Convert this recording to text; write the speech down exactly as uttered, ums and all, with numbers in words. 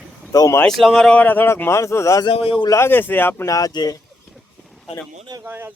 તો માછલા મારવા વાળા થોડાક માણસો ઝાઝા હોય એવું લાગે છે આપને આજે. અને મને કાંઈ.